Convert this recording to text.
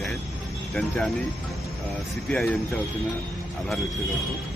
आहेत, त्यांचे आम्ही CPIMच्या वतीनं आभार व्यक्त करतो.